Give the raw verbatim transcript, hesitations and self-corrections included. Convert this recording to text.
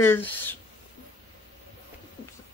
Is.